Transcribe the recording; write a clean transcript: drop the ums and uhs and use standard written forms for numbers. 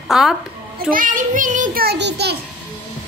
आप जो गाड़ी भी नहीं तोड़ी।